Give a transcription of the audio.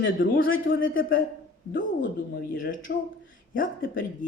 Не дружать вони тепер. Довго думав їжачок, як тепер діяти.